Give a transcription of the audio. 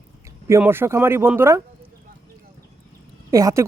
প্রিয় মৎস্য খামারি বন্ধুরা, এই হাতে।